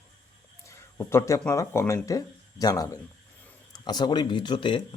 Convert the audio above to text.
উত্তরটি আপনারা কমেন্টে জানাবেন। আশা করি ভিডিওতে